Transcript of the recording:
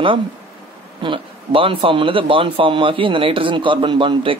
Bond form பண்ணுது. Bond form ஆகி இந்த nitrogen carbon bond break.